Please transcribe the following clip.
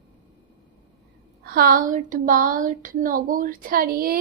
হাট বাট নগর ছাড়িয়ে।